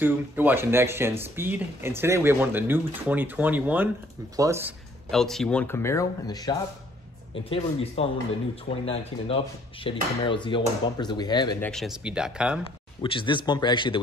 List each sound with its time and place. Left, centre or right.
0.0 s speech: centre
5.1 s dishes: centre
7.4 s speech: left
8.8 s dishes: left
11.7 s speech: centre
12.6 s dishes: centre